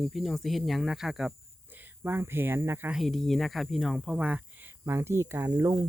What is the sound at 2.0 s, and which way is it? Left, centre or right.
Speech, right.